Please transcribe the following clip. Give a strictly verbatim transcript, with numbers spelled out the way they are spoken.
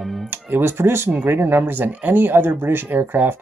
Um, it was produced in greater numbers than any other British aircraft.